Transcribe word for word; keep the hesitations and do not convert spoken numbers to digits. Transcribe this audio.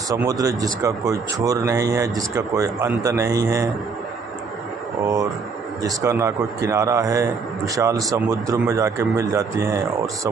समुद्र जिसका कोई छोर नहीं है, जिसका कोई अंत नहीं है और जिसका ना कोई किनारा है, विशाल समुद्र में जाके मिल जाती हैं और।